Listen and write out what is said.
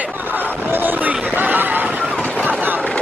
Holy.